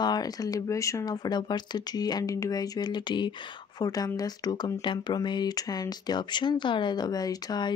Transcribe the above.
Are a celebration of diversity and individuality, for timeless to contemporary trends. The options are the very.